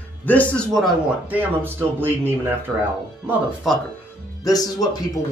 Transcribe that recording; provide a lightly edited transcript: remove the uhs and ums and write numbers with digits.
This is what I want. Damn, I'm still bleeding even after alum. Motherfucker. This is what people